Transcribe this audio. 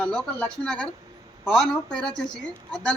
Local Lakshmi Nagar. Pawan పేరు వచ్చేసి అద్దాలు.